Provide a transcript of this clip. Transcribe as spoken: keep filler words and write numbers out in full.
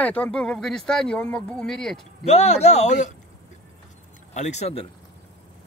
Он был в Афганистане, он мог бы умереть. Его могли Да, да, он... убить. Александр.